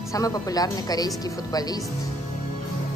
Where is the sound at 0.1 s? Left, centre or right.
Centre.